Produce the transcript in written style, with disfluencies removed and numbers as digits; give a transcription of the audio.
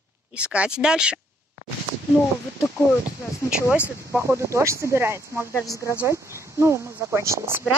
Искать дальше. Ну, вот такое вот у нас началось. Вот, походу, дождь собирается, может, даже с грозой. Ну, мы закончили собирать.